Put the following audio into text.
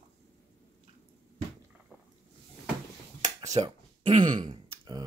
So,